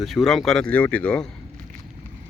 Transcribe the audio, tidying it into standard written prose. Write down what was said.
Shivaram Karanth layout ಇದು.